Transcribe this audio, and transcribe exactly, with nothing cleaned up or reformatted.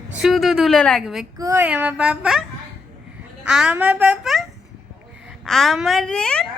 শুধু ধুলো লাগবে। কই আমার পাপা, আমার পাপা, আমার রেন।